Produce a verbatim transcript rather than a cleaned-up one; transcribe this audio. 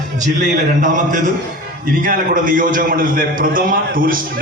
ജില്ലയിലെ രണ്ടാമത്തേത്, ഇരിങ്ങാലക്കുട നിയോജക മണ്ഡലത്തിലെ പ്രഥമ ടൂറിസ്റ്റ്.